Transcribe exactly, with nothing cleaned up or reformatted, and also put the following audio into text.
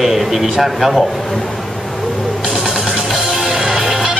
Division ครับผม